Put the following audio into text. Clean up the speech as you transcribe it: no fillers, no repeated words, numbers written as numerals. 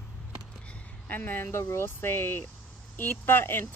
And then the rules say eat the